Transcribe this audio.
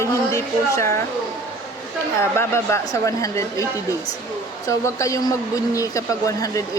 Hindi po siya bababa sa 180 days. So, huwag kayong magbunyi kapag 180.